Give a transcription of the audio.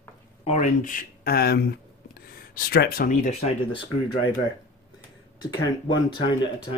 Orange strips on either side of the screwdriver to count one turn at a time.